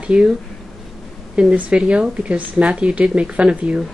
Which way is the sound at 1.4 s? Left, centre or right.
Centre.